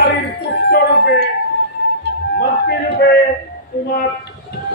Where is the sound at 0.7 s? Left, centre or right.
Left.